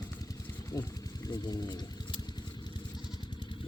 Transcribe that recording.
দেখে নিয়ে।